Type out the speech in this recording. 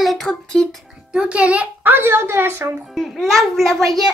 Elle est trop petite, donc elle est en dehors de la chambre. Là, vous la voyez.